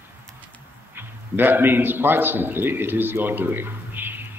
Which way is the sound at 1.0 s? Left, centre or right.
Right.